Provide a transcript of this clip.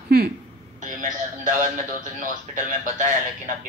ये मैंने अहमदाबाद में 2-3 हॉस्पिटल में बताया, लेकिन अभी।